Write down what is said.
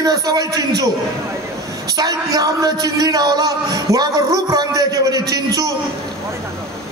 सबै चिन्छु, सायद नामले चिन्दिनँ होला, उहाँको रूप रङ देख्यो भने चिन्छु।